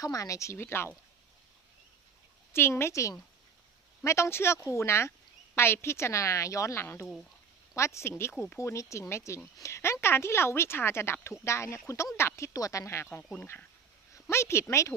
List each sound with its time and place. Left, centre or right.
0.0 s speech: left
0.5 s speech: left
2.5 s a woman's voice: left
2.9 s speech: left
6.7 s speech: left
8.2 s speech: left
8.5 s speech: left
12.5 s speech: left
14.3 s speech: left